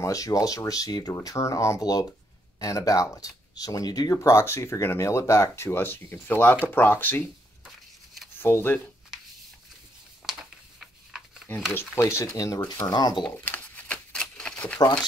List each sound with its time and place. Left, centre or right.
0.0 s speech: left
1.1 s speech: left
7.6 s a sound: centre
8.4 s speech: left
10.2 s a sound: centre
11.7 s speech: left
12.4 s speech: left
12.9 s speech: left
13.2 s shuffling cards: centre